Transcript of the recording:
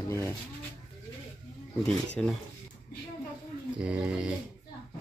Nè đi xem nào. Thì.